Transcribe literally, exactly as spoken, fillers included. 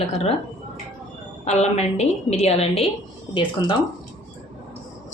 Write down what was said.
జీలకర్ర, అల్లం అండి, మిరియాలండి, ఇది వేసుకుందాం.